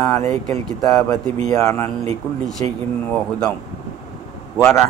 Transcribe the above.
عليك الكتاب تبيانا لكل شيء وهدى.